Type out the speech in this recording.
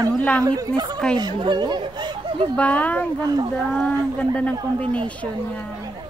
Ano, langit ni sky blue. Diba? Ang ganda. Ang ganda ng combination niya.